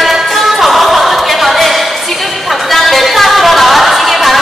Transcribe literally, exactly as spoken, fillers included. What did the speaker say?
천정호 선수께서는 지금 당장 매트 앞으로 나와주시기 바랍니다.